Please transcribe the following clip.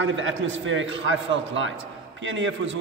Kind of atmospheric Highveld light. PNEF was